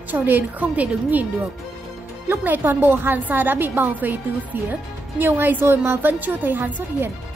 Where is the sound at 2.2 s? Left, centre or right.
Right.